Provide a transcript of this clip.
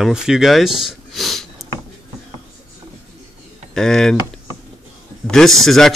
For you guys. And this is actually